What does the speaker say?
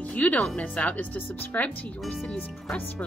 You don't miss out is to subscribe to your city's press